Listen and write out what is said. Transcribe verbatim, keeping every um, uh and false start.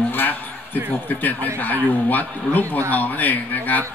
และ สิบหก สิบเจ็ด เมษายนอยู่วัดลุ่มโพธิ์ทองนั่นเองนะครับ